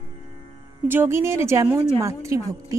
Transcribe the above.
যোগিনের যেমন মাতৃভক্তি,